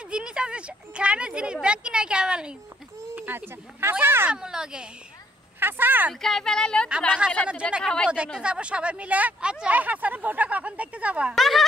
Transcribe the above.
জিনিস আছে, খানের জিনিস ব্যাগ কিনা খাওয়া লাগবে। আচ্ছা হাসান লগে হাসান খাই ফেলাইলো। আমরা হাসানের জন্য একটা বউ দেখতে যাবো সবাই মিলে। আচ্ছা। এই হাসানের বউটা কখন দেখতে যাবা?